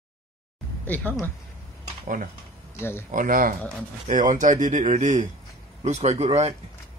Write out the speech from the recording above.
Hey, how lah? On ah. Yeah. On ah. On. Hey, Onchai did it already. Looks quite good, right?